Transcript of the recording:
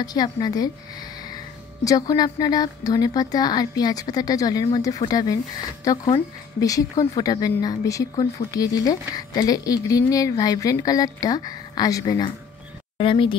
রাখি আপনাদের, যখন আপনারা ধনেপাতা আর পেঁয়াজ পাতাটা জলের মধ্যে ফোটাবেন তখন বেশিক্ষণ ফোটাবেন না, বেশিক্ষণ ফুটিয়ে দিলে তাহলে এই গ্রিনের ভাইব্রেন্ট কালারটা আসবে না। আর আমি।